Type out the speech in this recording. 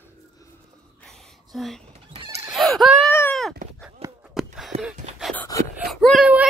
So, ah! Run away!